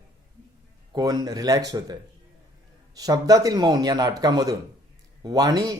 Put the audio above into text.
कोण रिलॅक्स होतंय. शब्दातील मौन या नाटकामधून वाणी.